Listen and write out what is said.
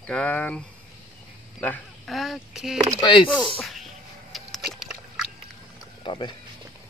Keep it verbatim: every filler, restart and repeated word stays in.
Kan. Dah. Oke. Wes. Tapi.